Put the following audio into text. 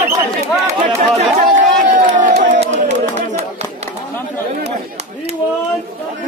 3-1.